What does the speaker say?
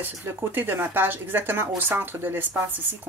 Le côté de ma page exactement au centre de l'espace ici.